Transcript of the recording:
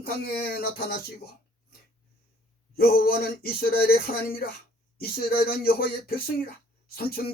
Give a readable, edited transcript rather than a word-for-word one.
강에 나타나시고 여호와는 이스라엘의 하나님이라. 이스라엘은 여호와의 백성이라.